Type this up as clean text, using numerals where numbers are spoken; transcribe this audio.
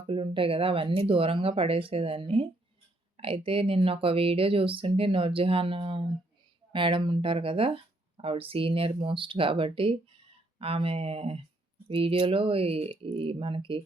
ఆకులు ఉంటాయి కదా, అవన్నీ దూరంగా పడేసేదాన్ని. అయితే నిన్న ఒక వీడియో చూస్తుంటే నూర్జహాన్ మేడం ఉంటారు కదా, ఆవిడ సీనియర్ మోస్ట్ కాబట్టి ఆమె వీడియోలో ఈ మనకి.